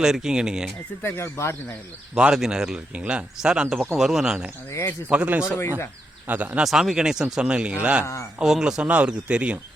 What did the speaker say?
இருக்கீங்க நீங்கள்? சித்தர்காடு பாரதி நகரில். பாரதி நகரில் இருக்கீங்களா சார்? அந்த பக்கம் வருவேன் நான். அந்த ஏசி பக்கத்தில் வழி தான். அதான் நான் சாமி கணேசன் சொன்னேன் இல்லைங்களா, உங்களை சொன்னால் அவருக்கு தெரியும்.